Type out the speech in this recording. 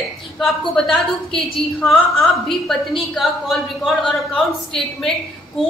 तो आपको बता दूं कि जी हाँ, आप भी पत्नी का कॉल रिकॉर्ड और अकाउंट स्टेटमेंट को